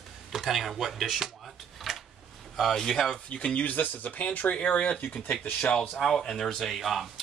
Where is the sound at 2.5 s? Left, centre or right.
Centre.